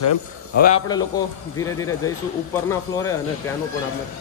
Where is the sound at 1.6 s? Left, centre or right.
Centre.